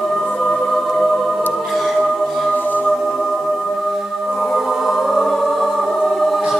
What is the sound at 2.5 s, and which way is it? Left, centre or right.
Music, left.